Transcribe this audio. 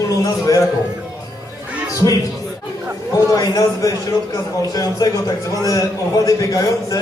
Nazwę jaką? Swift. Podaj nazwę środka zwalczającego tak zwane owady biegające.